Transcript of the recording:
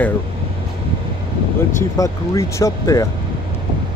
Let's see if I can reach up there.